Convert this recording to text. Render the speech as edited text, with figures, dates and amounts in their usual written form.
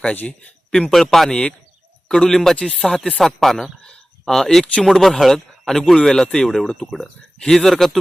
टाकायची, पिंपळ पान एक, कडुलिंबाची 6 ते 7 पानं, एक चिमूटभर हळद आणि गुळवेलाचं एवढं एवढं तुकडं. हे जर का तुम्ही